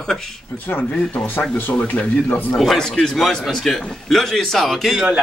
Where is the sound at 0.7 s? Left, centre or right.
Left.